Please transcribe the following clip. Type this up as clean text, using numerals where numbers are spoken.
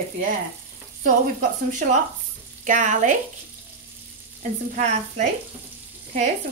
Yeah. So we've got some shallots, garlic, and some parsley. Okay, so